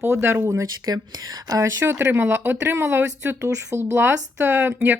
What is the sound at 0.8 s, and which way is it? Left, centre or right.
Speech, right.